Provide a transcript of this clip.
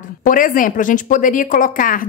Por exemplo, a gente poderia colocar